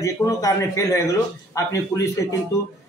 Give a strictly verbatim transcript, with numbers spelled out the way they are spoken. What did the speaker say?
যে কোনো কারণে ফেল হয়ে গেল, আপনি পুলিশকে কিন্তু।